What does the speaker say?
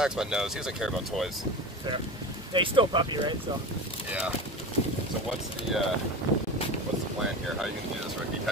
Axman knows. He doesn't care about toys. Fair. Yeah, he's still a puppy, right? So. Yeah. So what's the plan here? How are you gonna do this, Ricky?